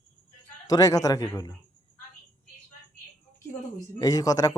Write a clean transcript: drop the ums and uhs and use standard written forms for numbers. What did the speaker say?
তোর এই কথাটা কি কইলো? কি কথা কইছেন? এই যে কথাটা।